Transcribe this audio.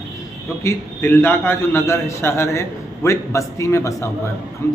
क्योंकि तिल्दा का जो नगर है, शहर है, वो एक बस्ती में बसा हुआ है। हम।